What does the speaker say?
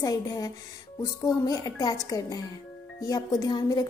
Side है उसको हमें अटैच करना है। ये आपको ध्यान में रखना।